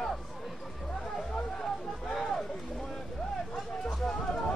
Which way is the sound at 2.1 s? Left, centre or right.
Centre.